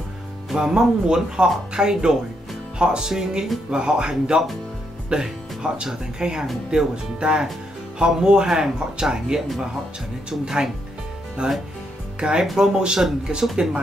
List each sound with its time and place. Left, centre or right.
0.5 s speech: centre
10.4 s speech: centre